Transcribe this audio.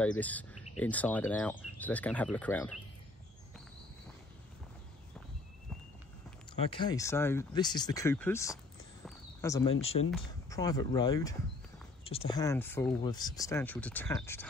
You this inside and out, so let's go and have a look around. Okay, so this is the Coopers. As I mentioned, private road, just a handful of substantial detached